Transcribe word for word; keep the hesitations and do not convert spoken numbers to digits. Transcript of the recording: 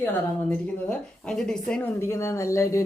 കളറാണ് വന്നിരിക്കുന്നത്. അതിന്റെ ഡിസൈൻ വന്നിരിക്കുന്നത് നല്ലൊരു.